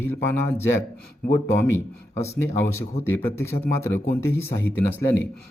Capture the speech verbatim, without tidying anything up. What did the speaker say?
पाना, जॅक व टॉमी असणे आवश्यक होते. प्रत्यक्षात मात्र कोणतेही साहित्य नसल्याने.